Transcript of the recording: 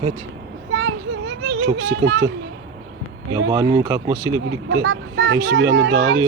Evet. Çok sıkıntı. Yabaninin kalkmasıyla birlikte hepsi bir anda dağılıyor.